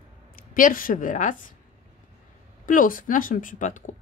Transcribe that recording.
Pierwszy wyraz plus w naszym przypadku